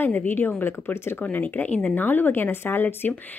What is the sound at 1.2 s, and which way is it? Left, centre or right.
A woman's voice, left.